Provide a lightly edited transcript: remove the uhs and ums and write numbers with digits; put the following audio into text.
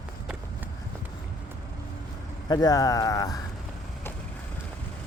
가자.